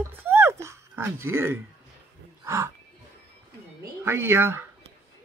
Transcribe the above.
And you. Hiya.